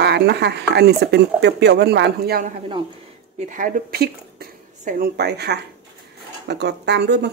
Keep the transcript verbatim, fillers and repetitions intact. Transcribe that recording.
านนะคะ อันนี้จะเป็นเปรี้ยวๆหวานๆของเยานะคะพี่น้องปิดท้ายด้วยพริก ใส่ลงไปค่ะ แล้วก็ตามด้วยมะ